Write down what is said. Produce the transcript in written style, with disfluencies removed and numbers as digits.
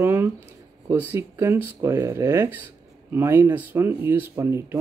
Cosecant square x minus 1 use பண்ணிட்டோம்.